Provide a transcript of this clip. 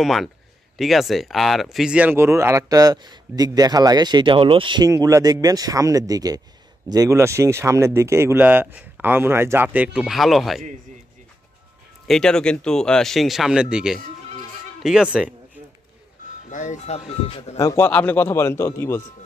সমান, ঠিক আছে। আর ফ্রিজিয়ান গরুর আরেকটা দিক দেখা লাগে, সেইটা হলো শিংগুলা দেখবেন সামনের দিকে, যেগুলো শিং সামনের দিকে, এগুলা আমার মনে হয় যাতে একটু ভালো হয়। এইটারও কিন্তু শিং সামনের দিকে, ঠিক আছে। আপনি কথা বলেন তো, কি বলছেন?